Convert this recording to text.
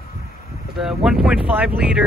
The 1.5 liter.